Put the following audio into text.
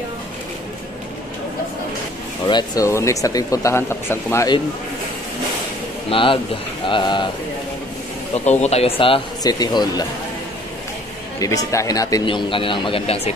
Alright, so next natin puntahan tapos ang kumain. Tutungo tayo sa City Hall. Bibisitahin natin yung kanilang magandang City.